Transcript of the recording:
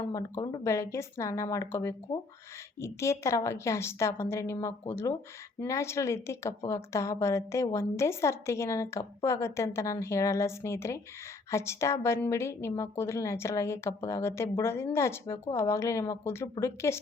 ಮಾಡ್ಕೊಂಡು ಬೆಳಗ್ಗೆ ಸ್ನಾನ ಮಾಡ್ಕೋಬೇಕು. ಇದೇ ಥರವಾಗಿ ಹಚ್ತಾ ಬಂದರೆ ನಿಮ್ಮ ಕೂದಲು ನ್ಯಾಚುರಲ್ ರೀತಿ ಕಪ್ಪಗಾಗ್ತಾ ಬರುತ್ತೆ. ಒಂದೇ ಸರ್ತಿಗೆ ನಾನು ಕಪ್ಪು ಆಗುತ್ತೆ ಅಂತ ನಾನು ಹೇಳಲ್ಲ ಸ್ನೇಹಿತರೆ. ಹಚ್ತಾ ಬಂದುಬಿಡಿ, ನಿಮ್ಮ ಕೂದಲು ನ್ಯಾಚುರಲಾಗಿ ಕಪ್ಪಗಾಗುತ್ತೆ. ಬುಡದಿಂದ ಹಚ್ಚಬೇಕು, ಆವಾಗಲೇ ನಿಮ್ಮ ಕೂದಲು ಬುಡಕ್ಕೆ.